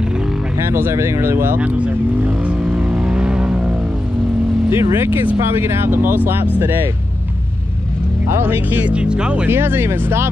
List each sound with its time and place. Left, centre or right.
0.7 s vehicle: centre
4.6 s speech: centre
8.3 s speech: centre